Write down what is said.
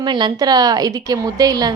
ಆಮೇಲೆ ನಂತರ ಇದಕ್ಕೆ ಮುದ್ದೆ ಇಲ್ಲ.